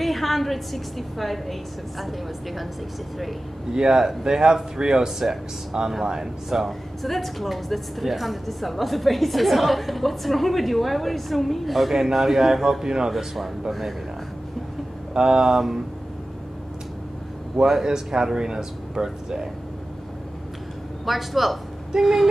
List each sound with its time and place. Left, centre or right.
0.0 s a woman's voice: centre
3.7 s speech: centre
6.6 s a woman's voice: centre
12.8 s speech: centre
13.1 s a woman's voice: centre
15.1 s speech: centre
17.6 s speech: centre
21.0 s a woman's voice: centre